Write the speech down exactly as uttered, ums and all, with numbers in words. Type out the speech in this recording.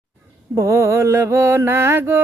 বলবো না গো।